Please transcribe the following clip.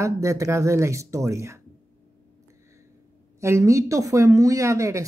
Detrás de la historia. El mito fue muy aderezado.